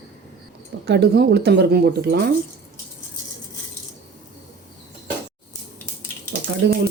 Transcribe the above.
இப்போ கடுகும் உளுத்தம்பருப்பும் போட்டுக்கலாம். இப்போ கடுகும்.